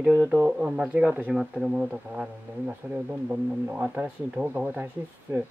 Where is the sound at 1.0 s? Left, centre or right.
Right.